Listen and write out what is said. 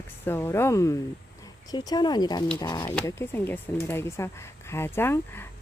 소롬 7,000원이랍니다. 이렇게 생겼습니다. 여기서 가장